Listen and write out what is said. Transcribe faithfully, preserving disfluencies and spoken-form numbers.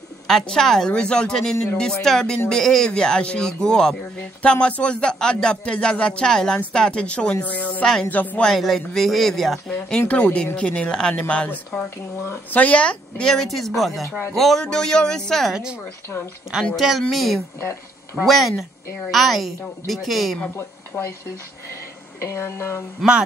A child, resulting in disturbing behavior as she grew up. Thomas was adopted as a child and started showing signs of violent behavior, including killing animals. So yeah, there it is, brother. Go do your research and tell me when I became places. And, um, mad.